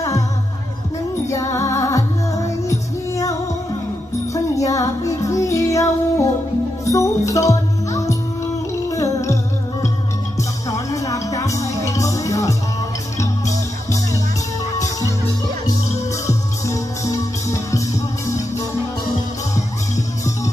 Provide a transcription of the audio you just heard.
นั้นอย่าเลยเที่ยว ท่านอย่าไปเที่ยว สุขสน ต้องสอนให้หลาบจำไอ้เด็กพวกนี้ ยอด